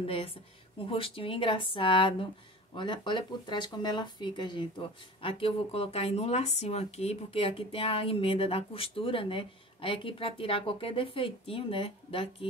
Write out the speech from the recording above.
Dessa, um rostinho engraçado. Olha, olha por trás como ela fica, gente, ó. Aqui eu vou colocar ainda um lacinho aqui, porque aqui tem a emenda da costura, né? Aí aqui pra tirar qualquer defeitinho, né, daqui.